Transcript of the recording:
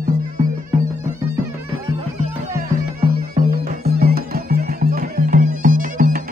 (no speech)